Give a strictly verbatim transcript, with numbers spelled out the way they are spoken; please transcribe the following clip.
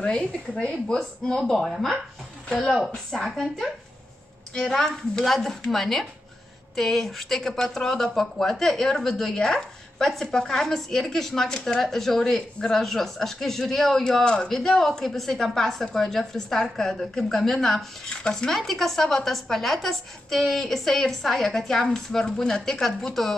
Tikrai, tikrai bus naudojama. Toliau sekanti yra Blood Money. Tai štai kaip atrodo pakuotė ir viduje pats įpakavimas irgi, žinokit, yra žiauriai gražus. Aš kai žiūrėjau jo video, kaip jisai ten pasakojo Jeffree Star, kad kaip gamina kosmetiką savo tas paletės, tai jisai ir sakė, kad jam svarbu ne tai, kad būtų.